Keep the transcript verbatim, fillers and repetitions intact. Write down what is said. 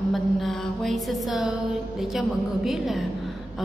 Mình quay sơ sơ để cho mọi người biết là.